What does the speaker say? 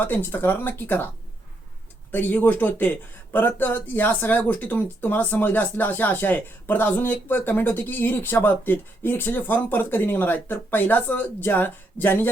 त्यांची तक्रार नक्की करा. तर ही गोष्ट होते. परत या सगळ्या गोष्टी तुम्हाला समजल्या असतील अशा आशा आहे. परत अजून एक कमेंट होती की ई रिक्षा बाबतीत, ई रिक्षाचे फॉर्म परत कधी निघणार आहेत? तर पहिलाच ज्यांनी.